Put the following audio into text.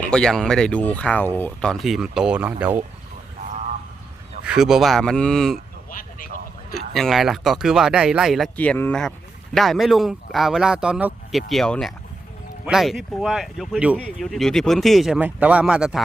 ผมก็ยังไม่ได้ดูข้าวตอนที่มันโตเนาะเดี๋ยว คือบอกว่ามัน ยังไงล่ะ ก็คือว่าได้ไล่ละเกียนนะครับ ได้ไหมลุงเวลาตอนเขาเก็บเกี่ยวเนี่ย ไร่ ที่ปัวอยู่พื้นที่ อยู่ที่พื้นที่ใช่ไหมแต่ว่ามาตรฐาน